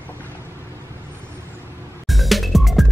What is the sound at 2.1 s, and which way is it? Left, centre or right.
Music, centre.